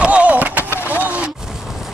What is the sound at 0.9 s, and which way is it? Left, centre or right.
Vehicle, right.